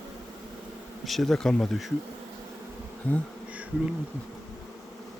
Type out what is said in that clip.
Bir şey de kalmadı şu. Ha, şuralarda.